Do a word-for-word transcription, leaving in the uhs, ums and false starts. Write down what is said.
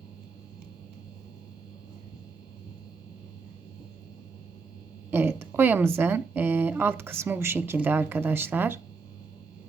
Evet, oyamızın e, alt kısmı bu şekilde arkadaşlar.